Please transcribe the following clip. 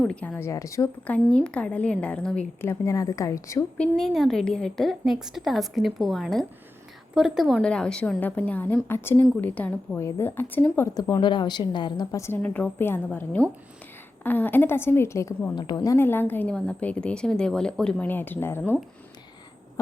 കുടിക്കാമെന്ന് വിചാരിച്ചു. അപ്പോൾ കഞ്ഞിയും കടലയും ഉണ്ടായിരുന്നു വീട്ടിൽ. അപ്പോൾ ഞാനത് കഴിച്ചു. പിന്നെ ഞാൻ റെഡിയായിട്ട് നെക്സ്റ്റ് ടാസ്കിന് പോവാണ്. പുറത്ത് പോകേണ്ട ഒരു ആവശ്യമുണ്ട്. അപ്പോൾ ഞാനും അച്ഛനും കൂടിയിട്ടാണ് പോയത്. അച്ഛനും പുറത്ത് പോകേണ്ട ഒരു ആവശ്യം ഉണ്ടായിരുന്നു. അപ്പോൾ അച്ഛൻ എന്നെ ഡ്രോപ്പ് ചെയ്യാമെന്ന് പറഞ്ഞു. എന്നിട്ട് അച്ഛൻ വീട്ടിലേക്ക് പോന്നു കേട്ടോ. ഞാനെല്ലാം കഴിഞ്ഞ് വന്നപ്പോൾ ഏകദേശം ഇതേപോലെ 1 മണിയായിട്ടുണ്ടായിരുന്നു.